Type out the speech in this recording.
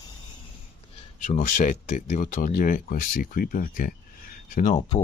Sono 7, devo togliere questi qui perché se no poi.